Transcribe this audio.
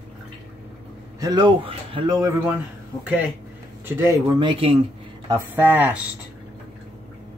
Hello, hello everyone. Okay, today we're making a fast